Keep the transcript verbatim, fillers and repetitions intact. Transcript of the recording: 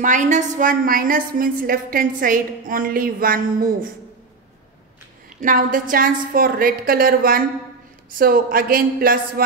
Minus one, minus means left hand side only one move. Now the chance for red color one, so again plus one.